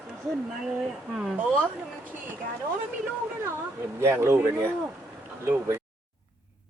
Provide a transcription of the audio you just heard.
ขึ้นมาเลยอ่ะ โอ้มันขี่กันโอ้มันมีลูกด้วยเหรอ มันแย่งลูกกันไง ลูกไป